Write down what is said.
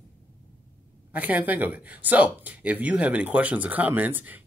I can't think of it. So, if you have any questions or comments,